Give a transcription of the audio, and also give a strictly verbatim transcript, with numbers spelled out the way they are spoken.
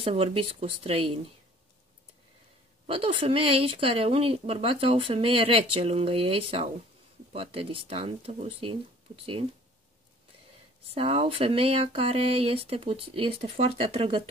Să vorbiți cu străini. Văd o femeie aici care unii bărbați au o femeie rece lângă ei sau poate distantă puțin, puțin. Sau femeia care este, puț- este foarte atrăgătoare.